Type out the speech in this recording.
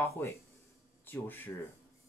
会就是。